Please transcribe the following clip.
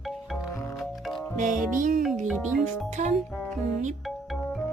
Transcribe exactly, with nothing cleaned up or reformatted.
메빈 리빙스턴 국립.